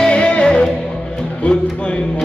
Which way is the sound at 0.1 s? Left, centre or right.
Left.